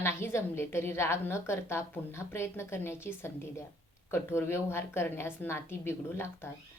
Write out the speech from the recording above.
नाही जमले तरी राग न करता पुन्हा प्रयत्न करण्याची संधी द्या. कठोर व्यवहार करण्यास नाती बिघडू लागतात.